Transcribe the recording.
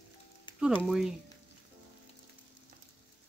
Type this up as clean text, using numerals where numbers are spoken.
Tu rămâi.